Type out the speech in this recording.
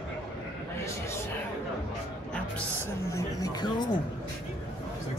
This is so absolutely cool.